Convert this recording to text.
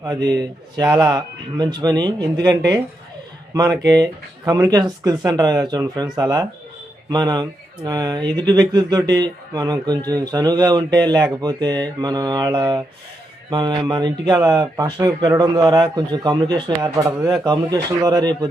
అది చాలా మంచి పని. ఎందుకంటే మనకి కమ్యూనికేషన్ స్కిల్స్ అంటారు కదా చూడండి ఫ్రెండ్స్, అలా మనం ఎదుటి వ్యక్తులతోటి మనం కొంచెం చనువుగా ఉంటే, లేకపోతే మనం వాళ్ళ మన ఇంటికి అలా ఫంక్షన్కి పిలవడం ద్వారా కొంచెం కమ్యూనికేషన్ ఏర్పడుతుంది. ఆ కమ్యూనికేషన్ ద్వారా రేపు.